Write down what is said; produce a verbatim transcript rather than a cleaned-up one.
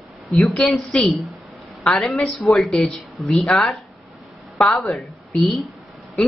You can see R M S voltage V R, power P,